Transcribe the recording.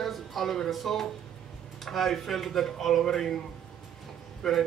Aloe vera. So I felt that aloe vera in when I